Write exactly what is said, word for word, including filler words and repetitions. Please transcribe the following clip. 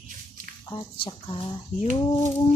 At saka yung